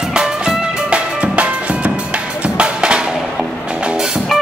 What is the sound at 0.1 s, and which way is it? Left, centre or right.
Music, centre.